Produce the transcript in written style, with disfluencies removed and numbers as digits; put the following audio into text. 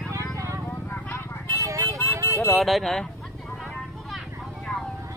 Rất rồi đây này.